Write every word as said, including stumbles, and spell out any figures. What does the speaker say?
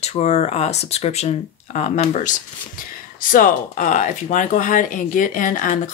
Tour uh, subscription uh, members. So uh, if you wanna go ahead and get in on the